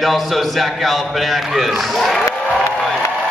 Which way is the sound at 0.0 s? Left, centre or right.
Centre.